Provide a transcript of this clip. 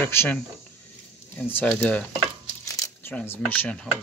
Inside the transmission housing.